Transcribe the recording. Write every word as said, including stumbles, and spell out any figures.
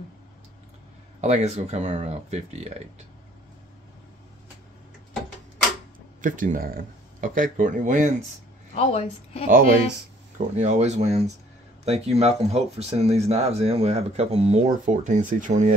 I think it's gonna come around fifty-eight. fifty-nine. Okay, Courtney wins. Always. Always. Courtney always wins. Thank you, Malcolm Hope, for sending these knives in. We'll have a couple more fourteen C twenty-eight.